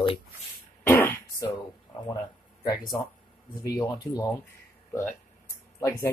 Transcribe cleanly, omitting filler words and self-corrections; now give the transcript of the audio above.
So I don't want to drag this video on too long, but like I said,